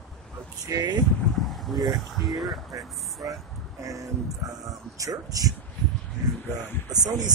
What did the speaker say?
Okay, we are here at Front and Church, and Asoni